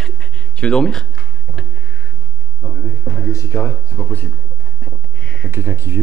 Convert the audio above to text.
Tu veux dormir? Non mais mec, un lit aussi carré, c'est pas possible. Il y a quelqu'un qui vit.